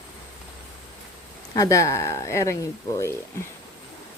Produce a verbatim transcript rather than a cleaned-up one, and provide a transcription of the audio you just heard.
അതാ ഇറങ്ങിപ്പോയി.